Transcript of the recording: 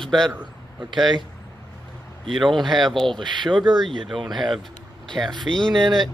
Better, okay? You don't have all the sugar, you don't have caffeine in it.